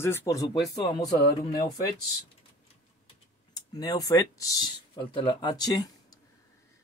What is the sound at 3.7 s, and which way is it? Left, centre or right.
Speech, centre.